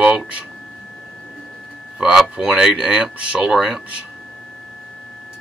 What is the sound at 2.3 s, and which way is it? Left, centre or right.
Speech, centre.